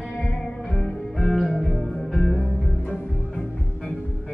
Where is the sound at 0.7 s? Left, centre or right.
Centre.